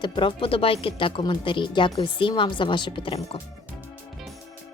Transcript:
Про вподобайки та коментарі. Дякую всім вам за вашу підтримку.